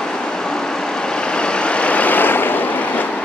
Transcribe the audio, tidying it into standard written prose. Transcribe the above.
(no speech)